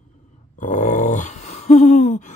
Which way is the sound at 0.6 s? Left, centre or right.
Left.